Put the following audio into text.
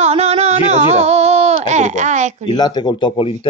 No, no, no, no. Gira, gira. Oh, Eccoli qua. Ah, eccoli. Il latte col topo all'interno.